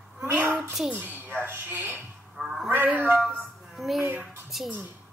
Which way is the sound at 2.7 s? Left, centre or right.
Right.